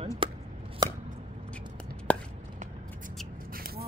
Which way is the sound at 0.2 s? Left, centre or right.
Right.